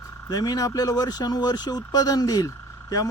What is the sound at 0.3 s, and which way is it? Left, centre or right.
Speech, left.